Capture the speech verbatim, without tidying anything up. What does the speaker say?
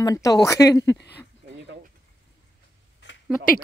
มันโตขึ้น อย่างนี้ต้อง มันติด